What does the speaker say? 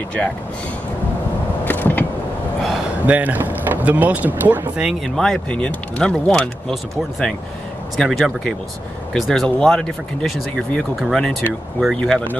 Jack. Then the most important thing, in my opinion, the number one most important thing is going to be jumper cables, because there's a lot of different conditions that your vehicle can run into where you have a no